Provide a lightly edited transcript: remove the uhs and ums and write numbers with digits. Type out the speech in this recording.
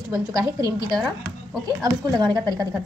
बन चुका है क्रीम की तरह। ओके, अब इसको लगाने का तरीका दिखाते।